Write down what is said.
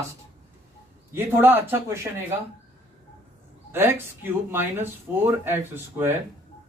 ये थोड़ा अच्छा क्वेश्चन है। X cube minus 4x square।